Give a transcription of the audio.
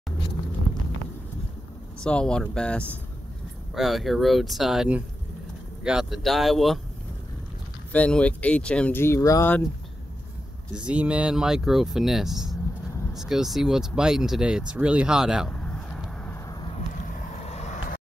Saltwater bass. We're out here roadsiding. Got the Daiwa Fenwick HMG rod, Z-Man Micro Finesse. Let's go see what's biting today. It's really hot out.